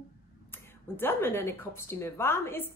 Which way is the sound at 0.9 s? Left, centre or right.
Centre.